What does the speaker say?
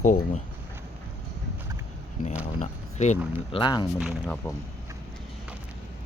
คมา เนี่ยเอานะเครนล่างมันนะครับผม